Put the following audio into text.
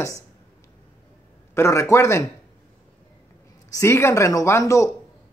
Pero recuerden, sigan renovando.